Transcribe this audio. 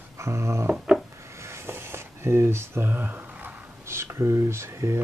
Here's the screws here.